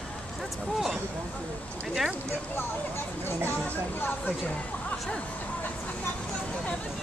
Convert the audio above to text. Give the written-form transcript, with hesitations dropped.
That's cool. Right there? Sure.